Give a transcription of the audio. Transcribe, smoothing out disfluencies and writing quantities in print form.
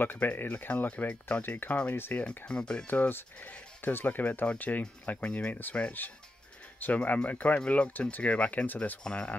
It can look a bit dodgy. You can't really see it on camera, but it does look a bit dodgy, like when you make the switch. So I'm quite reluctant to go back into this one.